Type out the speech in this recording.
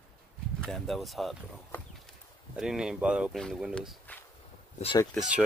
Damn, that was hot, bro. I didn't even bother opening the windows. Let's check this truck.